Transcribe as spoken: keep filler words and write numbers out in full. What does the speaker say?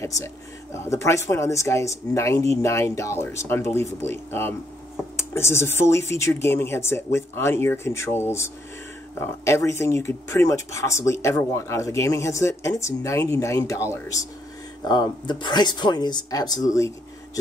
Headset. Uh, the price point on this guy is ninety-nine dollars, unbelievably. Um, this is a fully featured gaming headset with on-ear controls, uh, everything you could pretty much possibly ever want out of a gaming headset, and it's ninety-nine dollars. Um, the price point is absolutely